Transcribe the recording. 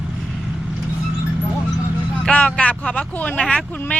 ก็กราบขอบพระคุณนะคะ คุณแม่